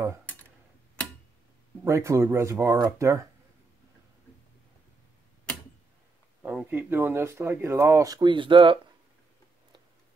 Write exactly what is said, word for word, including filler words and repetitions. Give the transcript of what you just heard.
Brake fluid reservoir up there. I'm gonna keep doing this till I get it all squeezed up.